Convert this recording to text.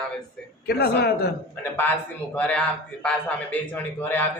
આવે છે. કેટલા જણા હતા? અને પાછી હું ઘરે આવતી, પાછા અમે બે જણી ઘરે આવતી.